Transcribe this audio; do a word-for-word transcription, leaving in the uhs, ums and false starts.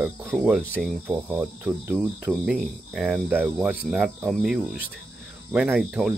A cruel thing for her to do to me, and I was not amused. When I told